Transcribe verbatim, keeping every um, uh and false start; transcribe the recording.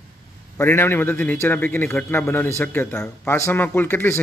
પરિણામની મદદથી નીચેના પૈકીની ઘટના બનાવવાની શક્યતા. પાસામાં કુલ કેટલી?